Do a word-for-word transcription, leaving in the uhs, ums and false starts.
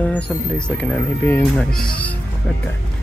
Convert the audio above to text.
Uh, somebody's looking at me being nice. Okay.